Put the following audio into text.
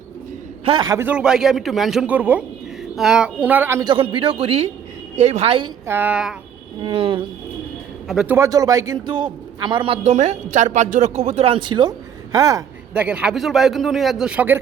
হ্যাঁ, হাফিজুল ভাইকে আমি একটু মেনশন করব। ওনার আমি যখন ভিডিও করি, এই ভাই আপনার তোফাজ্জল ভাই কিন্তু আমার মাধ্যমে 4-5 জোড়া কবুতর আনছিল। হ্যাঁ, দেখেন হাফিজুল ভাই কিন্তু উনি একজন শখের।